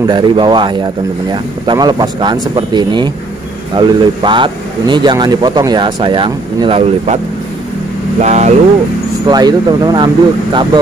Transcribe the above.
Dari bawah ya teman-teman ya. Pertama lepaskan seperti ini, lalu lipat. Ini jangan dipotong ya sayang, ini lalu lipat. Lalu setelah itu teman-teman ambil kabel.